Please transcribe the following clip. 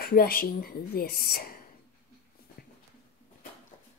Crushing this.